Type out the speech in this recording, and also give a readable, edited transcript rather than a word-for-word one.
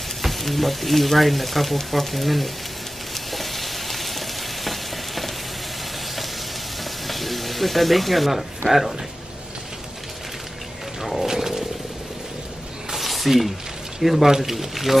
You about to eat right in a couple fucking minutes. Look, that bacon got a lot of fat on it. Oh. C. He was about to do. Yo.